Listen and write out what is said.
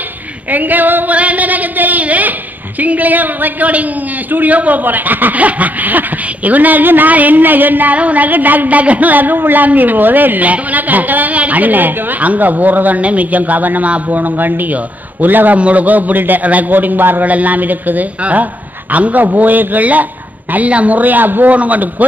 எங்க போறேன்னு எனக்கு தெரியுது. சிங்கிளியர் ரெக்கார்டிங் ஸ்டுடியோ போக போறேன். இவனுக்கு நான் என்ன சொன்னாலும் உனக்கு டக்கு டக்குன்னு உனக்கு முள்ளாங்கி போதே இல்லை. அண்ணே அங்க போறதுன்னு மிச்சம் கவனமா போகணும் கண்டியோ. உலகம் முழுக்க இப்படி ரெக்கார்டிங் பார்கள் எல்லாம் இருக்குது. அங்க போய்க்குள்ள நல்ல முறையா போகணும் கண்டு.